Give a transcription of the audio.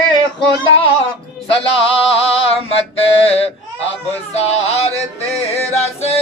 खुदा सलामत, अबसार तेरा।